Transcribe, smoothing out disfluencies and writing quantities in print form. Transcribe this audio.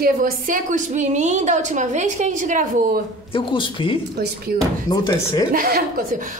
Porque você cuspiu em mim da última vez que a gente gravou. Eu cuspi? Cuspiu. No TC? Não, cuspiu.